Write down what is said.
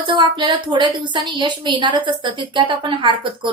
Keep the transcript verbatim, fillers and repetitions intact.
जेव्हा आपल्याला थोड्या दिवसांनी यश मिळणारच असतं, तितक्यात आपण हार पत्करतो.